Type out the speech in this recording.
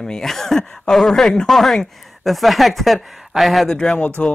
Me over ignoring the fact that I had the Dremel tool.